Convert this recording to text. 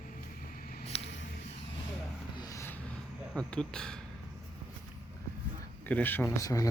А тут криша у нас виглядає.